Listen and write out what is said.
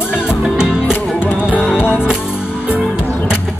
For once.